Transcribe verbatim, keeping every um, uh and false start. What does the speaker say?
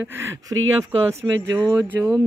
Free of cost में जो जो।